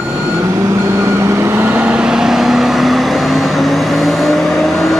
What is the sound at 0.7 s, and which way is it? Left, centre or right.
Vehicle, right.